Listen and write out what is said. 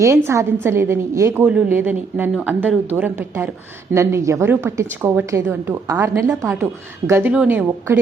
ఏం సాధించలేదని, ఏ గోలు లేదని నన్ను అందరూ దూరం పెట్టారు. నన్ను ఎవరూ పట్టించుకోవట్లేదు అంటూ 6 నెలల పాటు గదిలోనే ఒక్కడే.